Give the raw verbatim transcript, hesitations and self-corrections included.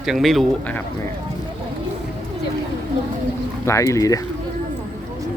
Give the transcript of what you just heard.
ยังไม่รู้นะครับเนี่ย หลายอีหลีเดีย